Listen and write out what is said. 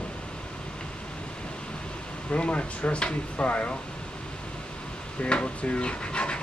Will my trusty file be able to